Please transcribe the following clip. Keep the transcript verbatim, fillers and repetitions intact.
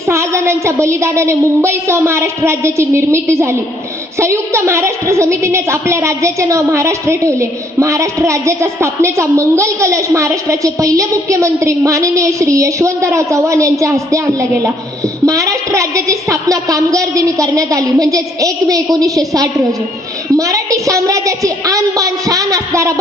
सहा जणांच्या बलिदानाने मुंबईसह महाराष्ट्र राज्याची निर्मिती झाली. संयुक्त महाराष्ट्र समितीनेच आपल्या राज्याचे नाव महाराष्ट्र ठेवले. महाराष्ट्र राज्याच्या स्थापनेचा मंगल कलश महाराष्ट्राचे पहिले मुख्यमंत्री माननीय श्री यशवंतराव चव्हाण यांच्या हस्ते आणला गेला. महाराष्ट्र राज्याची स्थापना कामगार दिनी करण्यात आली, म्हणजेच एक मे एकोणीसशे साठ रोजी. मराठी साम्राज्याची आन बान शान असणारा.